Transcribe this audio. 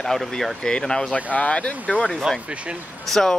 out of the arcade, and I was like, I didn't do anything. Not fishing. So.